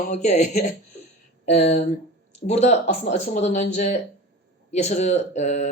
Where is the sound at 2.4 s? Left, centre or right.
Left.